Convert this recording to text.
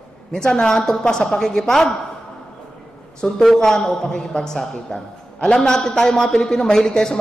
Minsan nahantong pa sa pakikipag suntukan o pakikipagsakitan. Alam natin tayo mga Pilipino, mahilig tayo sa